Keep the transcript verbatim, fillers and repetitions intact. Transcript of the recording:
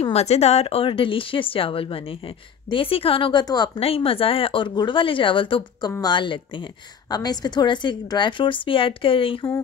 मज़ेदार और डिलीशियस चावल बने हैं। देसी खानों का तो अपना ही मज़ा है और गुड़ वाले चावल तो कमाल लगते हैं। अब मैं इस पर थोड़ा से ड्राई फ्रूट्स भी ऐड कर रही हूँ।